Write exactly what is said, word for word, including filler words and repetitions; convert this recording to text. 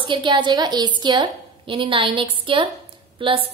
Square क्या आ जाएगा? ए square यानी nine x square plus.